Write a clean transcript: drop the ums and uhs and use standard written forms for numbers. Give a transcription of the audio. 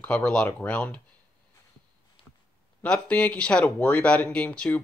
Cover a lot of ground. Not that the Yankees had to worry about it in Game 2.